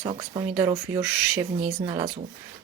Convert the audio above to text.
Sok z pomidorów już się w niej znalazł.